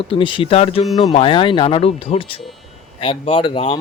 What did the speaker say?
তুমি সীতার জন্য মায়ায় নানারূপ ধরছ। একবার রাম।